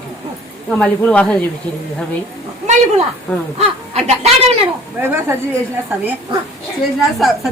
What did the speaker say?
ఇంకా మల్లెపూలు వాసన చూపించింది స్వామి. మల్లెపూల డాడీ ఉన్నాడు. బైపాస్ సర్జరీ చేసిన స్వామి, చేసిన.